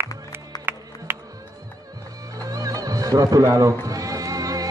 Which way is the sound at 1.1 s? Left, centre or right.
Right.